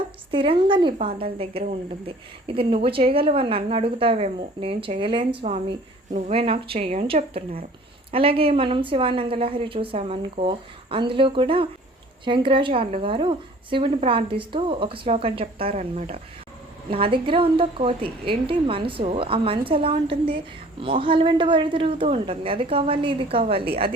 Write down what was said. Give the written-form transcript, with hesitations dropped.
స్థిరంగా నీ పాదాల దగ్గర ఉంటుంది. ఇది నువ్వు చేయగలవని నన్ను అడుగుతావేమో, నేను చేయలేను స్వామి, నువ్వే నాకు చెయ్యి అని చెప్తున్నారు. అలాగే మనం శివానందలహరి చూసామనుకో, అందులో కూడా శంకరాచార్యులు గారు శివుని ప్రార్థిస్తూ ఒక శ్లోకం చెప్తారనమాట. నా దగ్గర ఉందో కోతి, ఏంటి మనసు. ఆ మనసు ఎలా ఉంటుంది? మోహాల వెంట పడి తిరుగుతూ ఉంటుంది. అది కావాలి, ఇది కావాలి, అది.